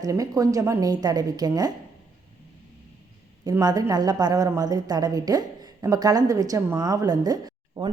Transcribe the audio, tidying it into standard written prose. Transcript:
இதுலையுமே கொஞ்சமாக நெய் தடவிக்கங்க. இது மாதிரி நல்லா பரவுற மாதிரி தடவிட்டு நம்ம கலந்து வச்ச மாவுலேருந்து.